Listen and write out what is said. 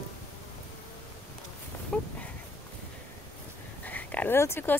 Got a little too close.